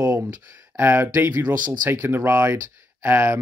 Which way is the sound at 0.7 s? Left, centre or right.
Right.